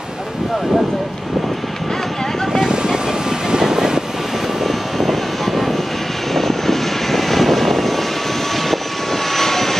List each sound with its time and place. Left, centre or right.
2.7 s vehicle: right
4.6 s vehicle: centre